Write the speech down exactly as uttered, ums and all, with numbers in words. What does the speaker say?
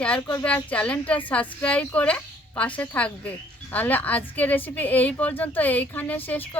Share করবে আর চ্যানেলটা subscribe করে পাশে থাকবে। তাহলে আজকের রেসিপি এই পর্যন্ত, এইখানে শেষ।